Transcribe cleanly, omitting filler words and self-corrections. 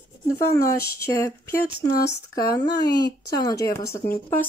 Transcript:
12, 15, no i cała nadzieja w ostatnim